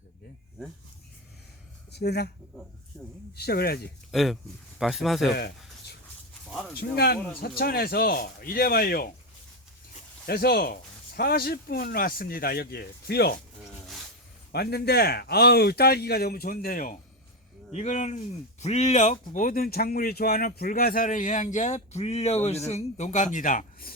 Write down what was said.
네? 시작. 시작을 해야지. 예, 말씀하세요. 네. 충남 서천에서 이래발용 에서 40분 왔습니다. 여기 부여 왔는데 아우, 딸기가 너무 좋네요. 이거는 불력, 모든 작물이 좋아하는 불가사리 영양제 불력을 쓴 농가입니다.